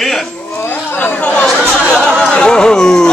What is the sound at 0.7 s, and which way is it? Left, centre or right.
Speech, left.